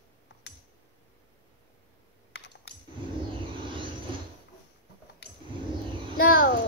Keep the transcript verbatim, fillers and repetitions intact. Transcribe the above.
No.